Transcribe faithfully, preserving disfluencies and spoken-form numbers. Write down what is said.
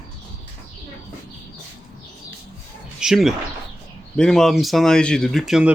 Şimdi benim abim sanayiciydi. Dükkanda.